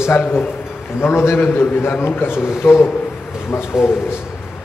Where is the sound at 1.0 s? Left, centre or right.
Left.